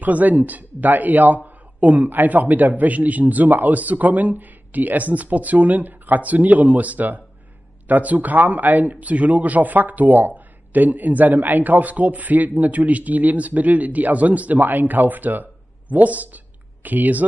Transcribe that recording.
Präsent, da er, um einfach mit der wöchentlichen Summe auszukommen, die Essensportionen rationieren musste. Dazu kam ein psychologischer Faktor, denn in seinem Einkaufskorb fehlten natürlich die Lebensmittel, die er sonst immer einkaufte. Wurst, Käse.